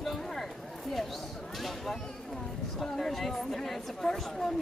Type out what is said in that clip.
Long hair? Yes. Lovely. They're nice, they're nice. The first one.